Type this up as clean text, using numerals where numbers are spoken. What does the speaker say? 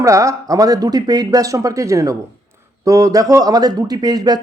আমরা আমাদের দুটি পেইড ব্যাচ সম্পর্কে জেনে নেব। তো দেখো, আমাদের দুটি পেইড ব্যাচ।